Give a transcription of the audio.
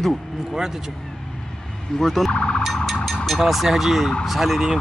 Não corta, tio. Não cortou. Aquela serra de serralheria.